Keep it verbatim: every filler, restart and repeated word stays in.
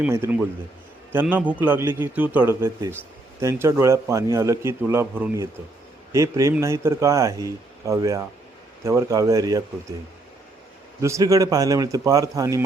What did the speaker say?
मैत्रीण बोलते, त्यांना भूक लागली की तू तडतडतेस, त्यांच्या डोळ्यात पाणी आलं की तुला भरून येतं. हे प्रेम नाही तर काय आहे काव्या? त्यावर काव्या रिॲक्ट होते. दुसरीकडे पाहायला मिळते पार्थ आणि.